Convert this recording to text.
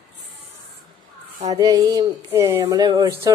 ആദ്യം ഈ നമ്മൾ ഒഴിച്ചു.